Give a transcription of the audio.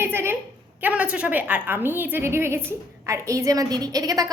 Channel, কেমন আছো সবাই? আর আমি এই যে রেডি হয়ে গেছি, আর এই যে আমার দিদি, এদিকে তাকাও।